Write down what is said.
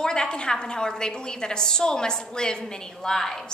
Before that can happen, however, they believe that a soul must live many lives.